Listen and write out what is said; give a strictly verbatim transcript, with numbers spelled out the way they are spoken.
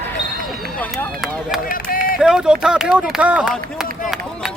태호 좋다, 태호 좋다. 아, 태호 좋다.